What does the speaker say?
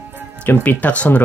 좀 삐딱선으로.